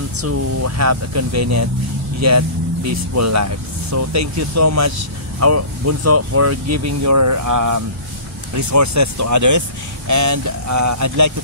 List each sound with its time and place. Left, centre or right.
0.2 s speech: right